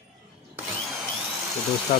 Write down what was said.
तो दोस्तों।